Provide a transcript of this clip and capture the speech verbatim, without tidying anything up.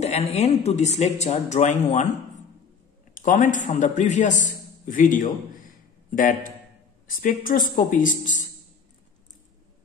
An end to this lecture drawing one comment from the previous video that spectroscopists.